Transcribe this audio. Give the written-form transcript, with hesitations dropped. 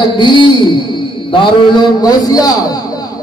B Darul Uloom Gausia.